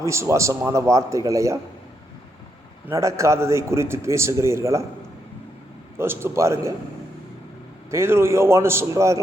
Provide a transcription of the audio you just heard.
அவிசுவாசமான வார்த்தைகளையா? நடக்காததை குறித்து பேசுகிறீர்களா? யோசித்து பாருங்க. பேதுரு யோவான்னு சொல்கிறார்கள்.